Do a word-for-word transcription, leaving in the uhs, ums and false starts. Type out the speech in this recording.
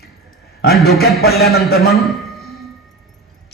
आणि डोक्यात पडल्यानंतर मग.